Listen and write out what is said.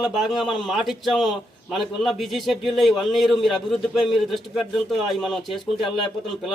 భాగంగా మనం మాట ఇచ్చాము. మనకున్న బిజీ షెడ్యూల్లో ఈ 1 year మీరు అభివృద్ధిపై మీరు దృష్టి పెట్టడంతో అవి మనం చేసుకుంటూ వెళ్ళలేకపోతున్నాం.